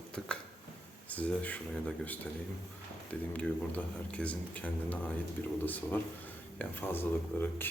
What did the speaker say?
Tık. Size şurayı da göstereyim. Dediğim gibi burada herkesin kendine ait bir odası var. Yani fazlalıkları.